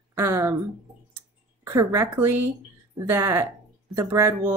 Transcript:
correctly, that the bread will